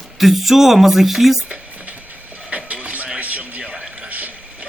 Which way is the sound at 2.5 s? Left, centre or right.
Right.